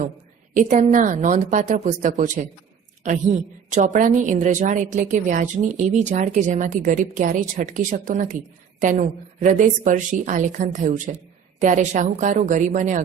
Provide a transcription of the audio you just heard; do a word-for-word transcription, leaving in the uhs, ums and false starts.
એ તેમના નોંધપાત્ર પુસ્તકો છે. અહીં ચોપડાની ઇન્દ્રજાળ, એટલે કે વ્યાજની એવી જાળ કે જેમાંથી ગરીબ ક્યારેય છટકી શકતો નથી, તેનું હૃદયસ્પર્શી આલેખન થયું છે. ત્યારે શાહુકારો ગરીબ અને